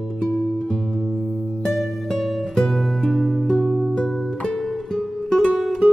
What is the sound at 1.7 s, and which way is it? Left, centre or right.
Music, centre.